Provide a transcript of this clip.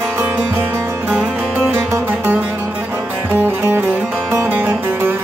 (no speech)